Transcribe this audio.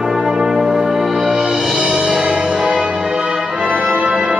(no speech)